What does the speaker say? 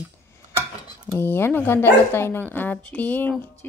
Ayan, naghanda na tayo ng ating